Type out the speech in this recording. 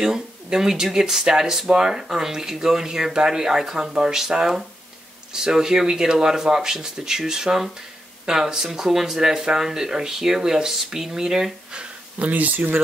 Then we do get status bar. We could go in here, battery icon bar style. So here we get a lot of options to choose from. Some cool ones that I found are here. We have speed meter. Let me zoom in.